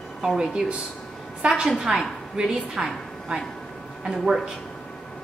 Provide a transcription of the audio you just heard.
Or reduce. Suction time, release time, right? And work.